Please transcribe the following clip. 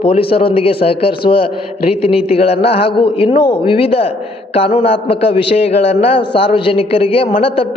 ಪೊಲೀಸರೊಂದಿಗೆ ಸಹಕರಿಸುವ ರೀತಿ ನೀತಿಗಳನ್ನು ಹಾಗೂ ಇನ್ನೂ ವಿವಿಧ ಕಾನೂನಾತ್ಮಕ ವಿಷಯಗಳನ್ನು ಸಾರ್ವಜನಿಕರಿಗೆ ಮನತಟ್ಟು.